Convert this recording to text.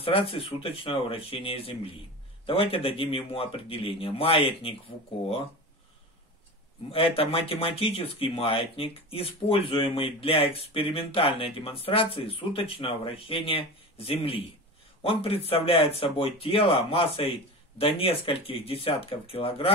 Демонстрации суточного вращения Земли. Давайте дадим ему определение. Маятник Фуко – это математический маятник, используемый для экспериментальной демонстрации суточного вращения Земли. Он представляет собой тело массой до нескольких десятков килограммов.